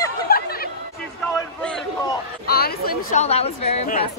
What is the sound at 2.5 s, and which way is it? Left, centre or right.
Speech, left.